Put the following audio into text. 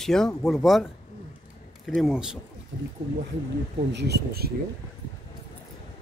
Boulevard Clemenceau. لكم واحد les ponts anciens.